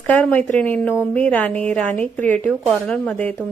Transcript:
नमस्कार मैत्रिणींनो, मी राणी, राणी क्रिएटिव्ह कॉर्नरमध्ये.